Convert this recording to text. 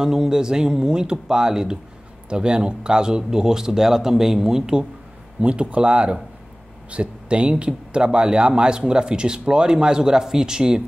Um desenho muito pálido, tá vendo? O caso do rosto dela também muito, muito claro. Você tem que trabalhar mais com grafite. Explore mais o grafite.